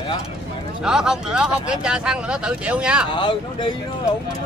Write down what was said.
Nó không kiểm tra xăng là nó tự chịu nha. Nó đi nó.